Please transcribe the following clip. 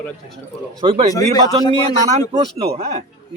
শফিক ভাই, নির্বাচন নিয়ে নানান প্রশ্ন, হ্যাঁ।